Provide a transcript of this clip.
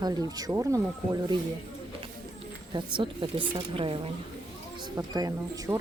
В чорному кольорі є 550 гривень. З фатину.